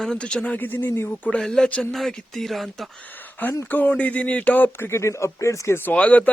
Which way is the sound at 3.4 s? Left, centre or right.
Left.